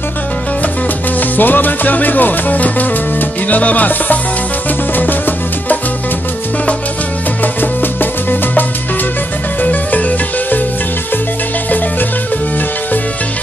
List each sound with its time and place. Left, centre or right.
1.3 s music: left
7.6 s music: left